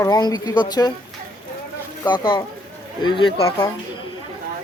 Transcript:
রং বিক্রি করছে কাকা, এই যে কাকা।